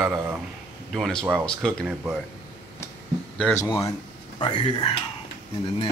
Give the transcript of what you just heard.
Doing this while I was cooking it, but there's one right here in the